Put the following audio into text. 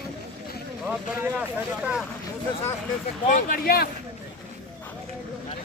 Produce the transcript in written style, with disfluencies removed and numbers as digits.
बहुत बढ़िया सरिता, मुंह से सांस ले सकते। बहुत बढ़िया।